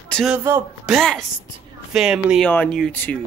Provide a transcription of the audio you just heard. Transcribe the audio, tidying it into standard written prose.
To the best family on YouTube.